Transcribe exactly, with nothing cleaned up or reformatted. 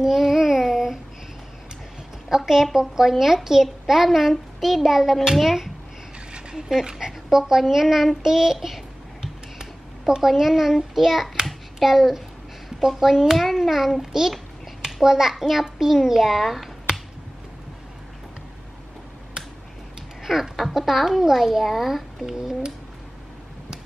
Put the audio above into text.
Oke, pokoknya kita nanti dalamnya, pokoknya nanti, pokoknya nanti ya, dal, pokoknya nanti bolanya pink ya. Hah, aku tahu nggak ya pink.